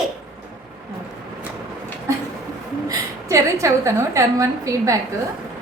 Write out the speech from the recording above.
Cherry చదువుతాను. Term 1 feedback.